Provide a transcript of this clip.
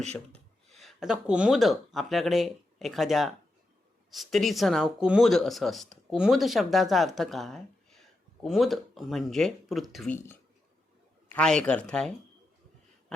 शब्द. आता कुमुद, आपल्याकडे एखाद्या स्त्रीचं नाव कुमुद असं असतं. कुमुद शब्दाचा अर्थ काय? कुमुद म्हणजे पृथ्वी, हा एक अर्थ आहे.